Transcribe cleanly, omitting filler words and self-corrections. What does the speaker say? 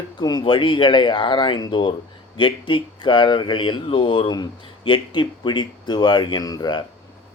இருக்கும் வழிகளை ஆராய்ந்தோர் கெட்டிக்காரர்கள் எல்லோரும் எட்டிப் பிடித்து வாழ்கின்றார்.